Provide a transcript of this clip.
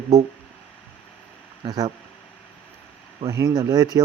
บุ๊กนะครับ พ่อเฮงก็เลยเที่ยว